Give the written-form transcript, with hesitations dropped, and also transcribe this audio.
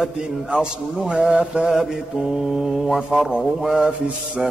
أَصْلُهَا ثَابِتٌ وَفَرْعُهَا فِي السَّمَاءِ.